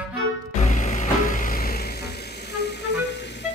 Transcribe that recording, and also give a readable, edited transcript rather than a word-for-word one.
(no speech)